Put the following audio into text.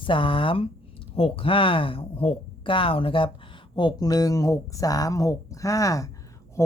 3 6 5 6 9 นะครับ 6 1 6 3 6 5